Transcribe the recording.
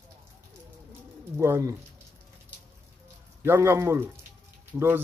Gwani Yanga Molo. Ndowooza.